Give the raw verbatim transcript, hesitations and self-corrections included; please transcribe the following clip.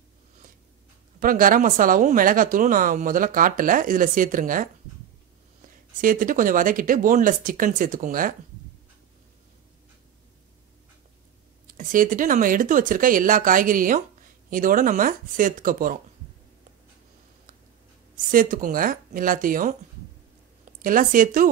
அப்புறம் கரம் மசாலாவும் மிளகாத்தூளும் நான் முதல்ல காட்டலை, இதில் சேர்த்துருங்க. சேர்த்துட்டு கொஞ்சம் வதக்கிட்டு போன்லெஸ் சிக்கன் சேர்த்துக்கோங்க. சேர்த்துட்டு நம்ம எடுத்து வச்சுருக்க எல்லா காய்கறியும் இதோடு நம்ம சேர்த்துக்க போகிறோம். சேர்த்துக்கோங்க எல்லாத்தையும். எல்லாம் சேர்த்து.